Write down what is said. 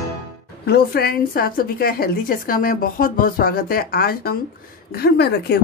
Hello friends, आप सभी का हेल्दी चस्का में बहुत बहुत स्वागत है। आज हम घर में रखे।